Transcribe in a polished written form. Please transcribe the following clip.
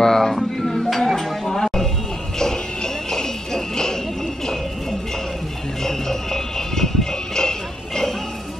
Wow.